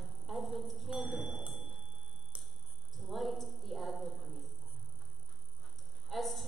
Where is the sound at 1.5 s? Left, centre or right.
Centre.